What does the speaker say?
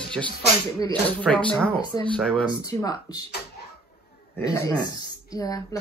Just finds it really just freaks out. So it's too much. It is, isn't it? Yeah.